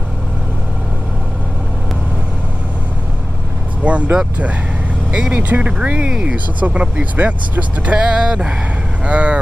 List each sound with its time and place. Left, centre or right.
3.8 s speech: right